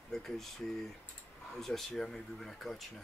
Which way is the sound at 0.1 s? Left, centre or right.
Centre.